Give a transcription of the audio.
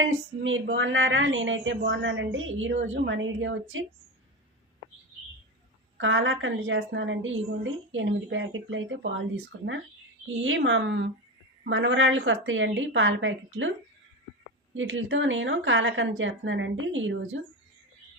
Friends, మీరు బాగున్నారా? నేనైతే బాగున్నానండి. ఈరోజు మన వీడియో వచ్చి కాలాకంది చేస్తున్నానండి. ఇగోండి, 8 ప్యాకెట్లు అయితే పాలు తీసుకున్నా. ఇవి మా మనవరాళ్ళకి వస్తాయండి పాల ప్యాకెట్లు. వీటితో నేను కాలాకంద చేస్తున్నానండి ఈరోజు.